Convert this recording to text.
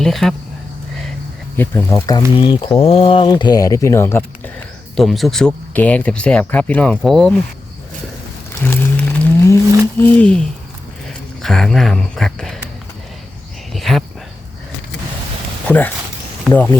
เลยครับ เห็ดเผิ้งข้าวก่ำของแท้เด้อพี่น้องครับ ต้มสุกๆ แกงแซ่บๆ ครับพี่น้องผม ขางามคัก นี่ครับ พุ้นน่ะ ดอกนี